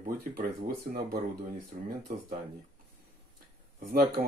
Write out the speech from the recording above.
Работе производственного оборудования, инструмента зданий. Знаком.